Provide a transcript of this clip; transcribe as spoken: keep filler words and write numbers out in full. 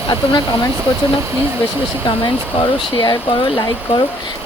আর তোমরা কমেন্টস করছো না, প্লিজ বেশি বেশি কমেন্টস করো, শেয়ার করো, লাইক করো।